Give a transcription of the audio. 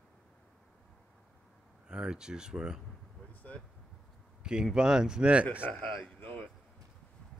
All right, Juice WRLD. What do you say? King Von's next. You know it.